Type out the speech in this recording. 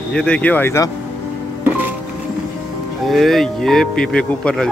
ये देखिए भाई साहब, ये पीपे के ऊपर रख।